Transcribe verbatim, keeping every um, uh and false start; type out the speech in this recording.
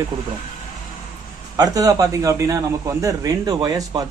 கொடுக்குறோம். அடுத்ததாக பார்த்தீங்க அப்படின்னா நமக்கு வந்து ரெண்டு ஒயர்ஸ்.